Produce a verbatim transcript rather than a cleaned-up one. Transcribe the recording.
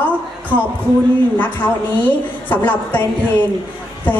ขอบคุณนะคะวันนี้สำหรับแฟนเพลงแฟ